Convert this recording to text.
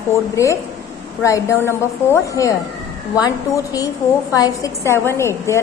4 break. Write down number 4 here. 1, 2, 3, 4, 5, 6, 7, 8. There.